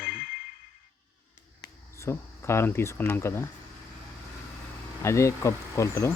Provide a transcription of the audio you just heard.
So కారం తీసుకున్నాం కదా, అదే కప్పు కొలతలో.